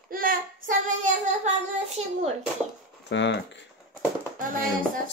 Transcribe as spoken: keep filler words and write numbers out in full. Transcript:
Ma same nie wypadły figurki. Tak. Ona jest.